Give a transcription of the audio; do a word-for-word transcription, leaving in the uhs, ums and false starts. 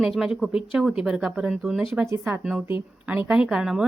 माझी खूप इच्छा होती बरं का, परंतु नशिबाची साथ नव्हती आणि काही कारणामुळे.